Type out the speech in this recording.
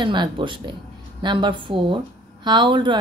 Mark বসবে। Number 4, how old.